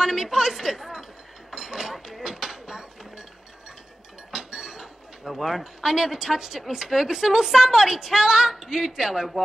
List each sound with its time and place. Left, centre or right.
0.0 s a woman's voice: centre
1.5 s a sound: centre
4.3 s clink: centre
5.2 s speech: centre
5.6 s a woman's voice: centre